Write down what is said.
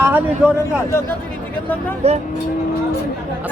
আহলি।